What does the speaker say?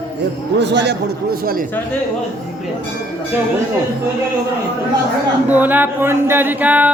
हे तुळसवाले पुढे, तुळसवाले. बोला पुंडलिका.